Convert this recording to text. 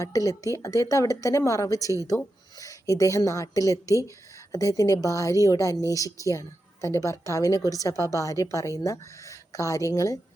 നാട്ടിലെത്തി അദ്ദേഹത്തെ അവിടെ തന്നെ മറവ് ചെയ്തു. ഇദ്ദേഹം നാട്ടിലെത്തി അദ്ദേഹത്തിന്റെ ഭാര്യയോട് അന്വേഷിക്കുകയാണ് തന്റെ ഭർത്താവിനെ കുറിച്ച്. അപ്പോൾ ആ ഭാര്യ പറയുന്ന കാര്യങ്ങൾ.